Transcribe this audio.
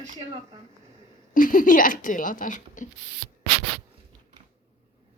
Ja latam. Jak ty latasz?